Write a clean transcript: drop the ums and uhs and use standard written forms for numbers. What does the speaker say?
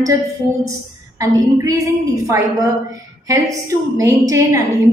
Foods and increasing the fiber helps to maintain and